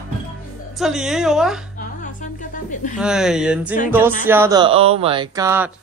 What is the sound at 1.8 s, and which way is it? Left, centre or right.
Music, left.